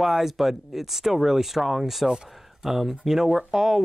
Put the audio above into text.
Wise, but it's still really strong. So, you know, we're all